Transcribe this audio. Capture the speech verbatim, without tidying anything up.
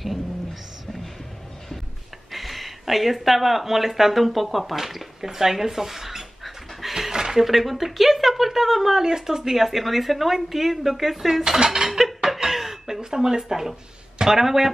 quince. Ahí estaba molestando un poco a Patrick, que está en el sofá. Le pregunto, ¿quién se ha portado mal estos días? Y él me dice, no entiendo, ¿qué es eso? Me gusta molestarlo. Ahora me voy a